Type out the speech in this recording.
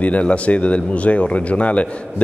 Nella sede del Museo regionale